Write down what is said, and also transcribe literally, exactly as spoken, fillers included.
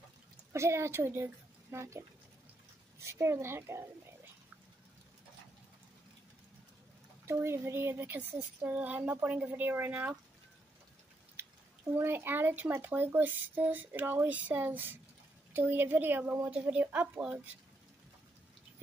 But it actually did knock it. Scare the heck out of me. Delete a video because this, I'm uploading a video right now. And when I add it to my playlist, it always says delete a video, but when the video uploads,